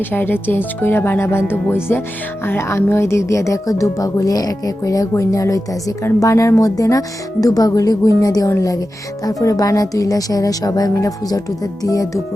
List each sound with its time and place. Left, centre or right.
0.1 s speech: left